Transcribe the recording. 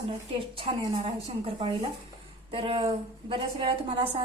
Taste छान येणार आहे शंकरपाळीला. तर बऱ्याच वेळा तुम्हाला असा.